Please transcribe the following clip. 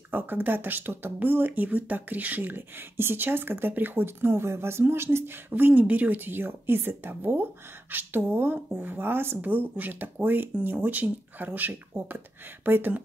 Когда-то что-то было, и вы так решили. И сейчас, когда приходит новая возможность, вы не берете ее из-за того, что у вас был уже такой не очень хороший опыт. Поэтому